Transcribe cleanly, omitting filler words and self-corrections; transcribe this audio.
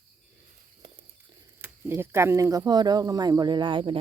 เดี๋ยวกำหนึ่งก็พอดอกหน่อไม้บ่หลายๆปานใด